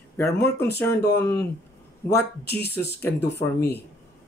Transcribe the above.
We are more concerned on what Jesus can do for me.